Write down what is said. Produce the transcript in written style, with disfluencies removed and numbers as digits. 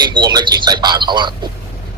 ที่บวมแล้วฉีดใส่ปากเขาอะ